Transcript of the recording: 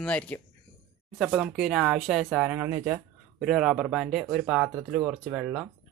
അപ്പോൾ നമുക്ക് ഇതിനാവശ്യമായ സാധനങ്ങളെന്ന് വെച്ചാൽ ഒരു റബ്ബർ ബാൻഡ്, ഒരു പാത്രത്തിൽ കുറച്ച് വെള്ളം.